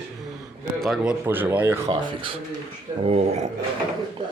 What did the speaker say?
Так от поживає Хафікс. О.